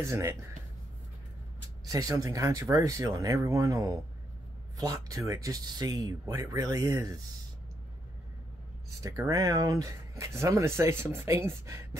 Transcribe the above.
Isn't it? Say something controversial and everyone will flock to it just to see what it really is. Stick around, because I'm going to say some things.